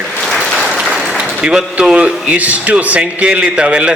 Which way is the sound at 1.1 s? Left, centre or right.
Centre.